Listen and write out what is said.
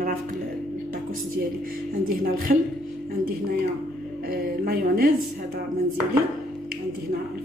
رافق الطاكوس ديالي. عندي هنا الخل، عندي هنايا المايونيز هذا منزلي، عندي هنا.